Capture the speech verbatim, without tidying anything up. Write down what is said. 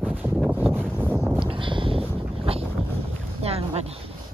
ไป ย่างบัดนี้